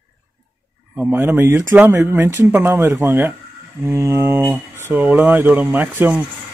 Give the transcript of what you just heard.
ஆமாம், ஏன்னா இருக்கலாம், மேபி மென்ஷன் பண்ணாமல் இருப்பாங்க. ஸோ அவ்வளோதான் இதோட மேக்ஸிமம்.